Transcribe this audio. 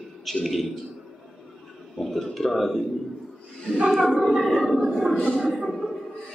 чем деньги. Он говорит, правильно.